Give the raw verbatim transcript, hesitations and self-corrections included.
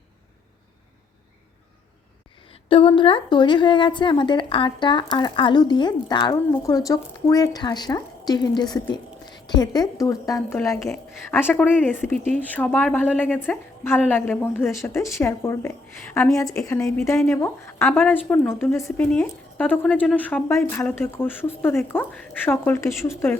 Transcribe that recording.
তো বন্ধুরা, তৈরি হয়ে গেছে আমাদের আটা আর আলু দিয়ে দারুণ মুখরোচক পুরে ঠাসা টিফিন রেসিপি। খেতে দুর্দান্ত লাগে। আশা করি এই রেসিপিটি সবার ভালো লেগেছে। ভালো লাগলে বন্ধুদের সাথে শেয়ার করবে। আমি আজ এখানেই বিদায় নেব। আবার আসবো নতুন রেসিপি নিয়ে। ততক্ষণের জন্য সবাই ভালো থেকো, সুস্থ থেকো, সকলকে সুস্থ রেখো।